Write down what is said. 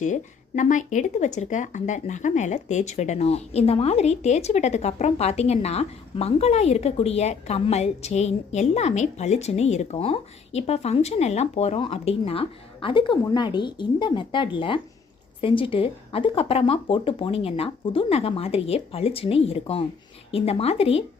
நம்ம எடுத்து வச்சுருக்க அந்த நகை மேலே தேய்ச்சி விடணும். இந்த மாதிரி தேய்ச்சி விட்டதுக்கப்புறம் பார்த்திங்கன்னா மங்களாக இருக்கக்கூடிய கம்மல், செயின் எல்லாமே பளிச்சுன்னு இருக்கும். இப்போ ஃபங்க்ஷன் எல்லாம் போகிறோம் அப்படின்னா அதுக்கு முன்னாடி இந்த மெத்தடில் செஞ்சுட்டு அதுக்கப்புறமா போட்டு போனீங்கன்னா புது நகை மாதிரியே பளிச்சுன்னு இருக்கும். இந்த மாதிரி.